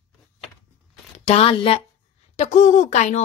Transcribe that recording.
ဒါလက်တခုခုကင်တော့။